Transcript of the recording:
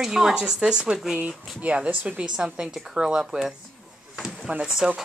You were just, this would be, yeah, this would be something to curl up with when it's so